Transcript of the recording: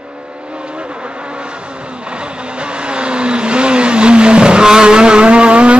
(no speech)